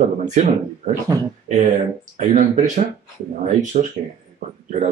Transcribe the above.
Lo menciono en el libro, ¿eh? Hay una empresa que se llama Ipsos, que yo era